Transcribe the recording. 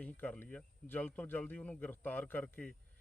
اسیں کر لئی آ۔ جلد توں جلدی اوہنوں گرفتار کر کے۔